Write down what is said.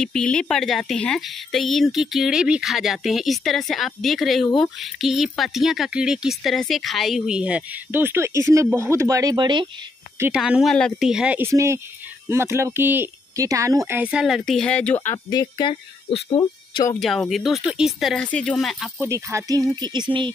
पीले पड़ जाते हैं तो इनकी कीड़े भी खा जाते हैं। इस तरह से आप देख रहे हो कि ये पत्तियां का कीड़े किस तरह से खाई हुई है। दोस्तों इसमें बहुत बड़े बड़े कीटाणुआं लगती है, इसमें मतलब कि कीटाणु ऐसा लगती है जो आप देखकर उसको चौंक जाओगे। दोस्तों इस तरह से जो मैं आपको दिखाती हूँ कि इसमें।